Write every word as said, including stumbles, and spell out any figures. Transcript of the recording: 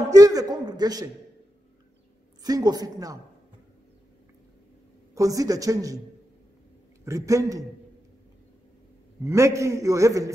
In the congregation. Think of it now. Consider changing, repenting, making your heavenly.